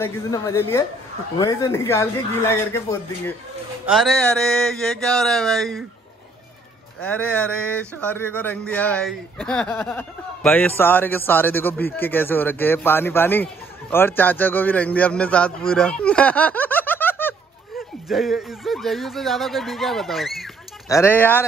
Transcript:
किसी ने मजे लिए वहीं से निकाल के गीला करके पोत देंगे। अरे अरे ये क्या हो रहा है भाई? अरे अरे शौर्य को रंग दिया भाई। भाई ये सारे के सारे देखो भीग के कैसे हो रखे हैं, पानी पानी। और चाचा को भी रंग दिया अपने साथ पूरा। जय, इससे जयू से ज्यादा कोई भीगा है बताओ। अरे यार।